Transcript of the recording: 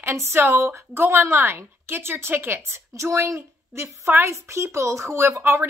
And so go online, get your tickets, join the 5 people who have already